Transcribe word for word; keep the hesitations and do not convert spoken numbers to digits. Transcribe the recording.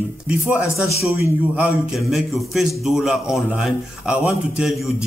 Before I start showing you how you can make your first dollar online, I want to tell you this.